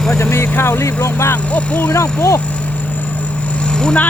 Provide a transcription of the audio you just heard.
ก็จะมีข้าวลีบลงบ้าง โอ้ ปูพี่น้อง ปู ปูนา